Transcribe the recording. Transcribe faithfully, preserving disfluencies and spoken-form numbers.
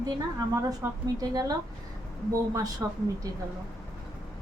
না, আমারও শখ মিটে গেল, বৌমার শখ মিটে গেল।